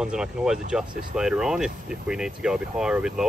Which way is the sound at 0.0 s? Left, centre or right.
Centre.